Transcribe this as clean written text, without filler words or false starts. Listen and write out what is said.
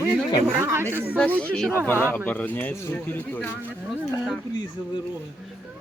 Обороняет свою территорию. Обрізали роги.